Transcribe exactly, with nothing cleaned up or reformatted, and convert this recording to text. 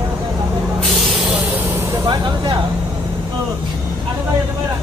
Ừ. À, đây đây.